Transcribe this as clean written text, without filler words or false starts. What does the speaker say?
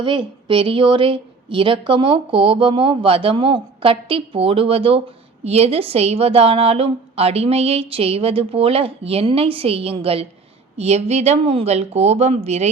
ஆகவே பெரியோரே, இரக்கமோ கோபமோ வதமோ கட்டிப் போடுவதோ எது செய்வதானாலும் அடிமையைச் செய்வது போல என்னைச் செய்யுங்கள். எவ்விதம் உங்கள் கோபம்.